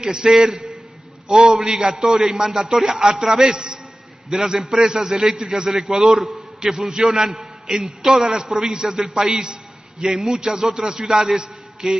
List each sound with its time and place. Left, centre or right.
0.0 s a man's voice: right